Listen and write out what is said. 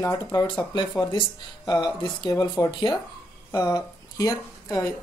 Not to provide supply for this cable port here. Here.